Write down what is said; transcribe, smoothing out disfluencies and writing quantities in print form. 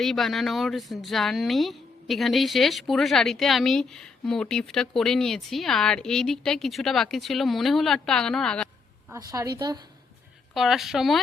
বানানোর জার্নি এখানেই শেষ। পুরো শাড়িতে আমি মোটিভটা করে নিয়েছি, আর এই দিকটায় কিছুটা বাকি ছিল, মনে হলো একটু আগানোর আগা। আর শাড়িটা করার সময়।